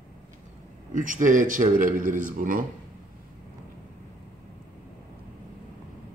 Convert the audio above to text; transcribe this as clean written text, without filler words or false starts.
3D'ye çevirebiliriz bunu.